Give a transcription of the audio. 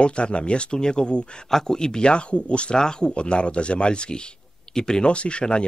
Oltar na mjestu njegovu, ako i bijahu u strahu od naroda zemaljskih, i prinosiše na njemu.